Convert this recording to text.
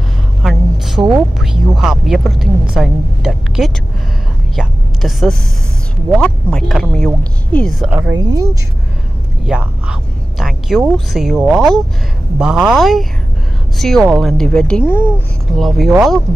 And soap. You have everything inside that kit. Yeah, this is what my Karmayogi is arranged. Yeah, thank you. See you all. Bye. See you all in the wedding. Love you all.